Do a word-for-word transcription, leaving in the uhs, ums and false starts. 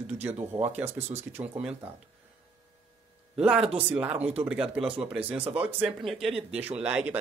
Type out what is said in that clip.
Do Dia do Rock, as pessoas que tinham comentado. Lar Docilar, muito obrigado pela sua presença. Volte sempre, minha querida. Deixa um like.